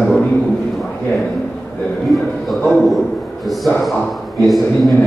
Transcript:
بوريكم انه أحيانا لما بيبقى في تطور في الصحة بيستفيد منها.